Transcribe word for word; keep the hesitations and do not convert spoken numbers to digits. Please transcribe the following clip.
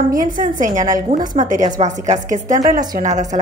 También se enseñan algunas materias básicas que estén relacionadas a la